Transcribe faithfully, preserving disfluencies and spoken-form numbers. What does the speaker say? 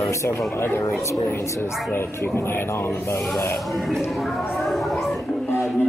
Are several other experiences that you can add on above that.